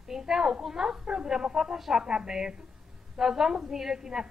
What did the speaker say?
Então, com o nosso programa Photoshop aberto, nós vamos vir aqui na